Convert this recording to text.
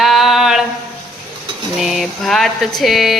દાળ ને ભાત છે.